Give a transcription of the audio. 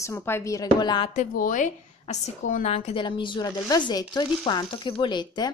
Insomma, poi vi regolate voi a seconda anche della misura del vasetto e di quanto che volete.